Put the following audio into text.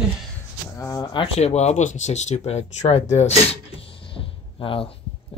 Actually, well, I wasn't say stupid. I tried this.